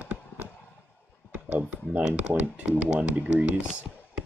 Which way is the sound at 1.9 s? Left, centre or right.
Right.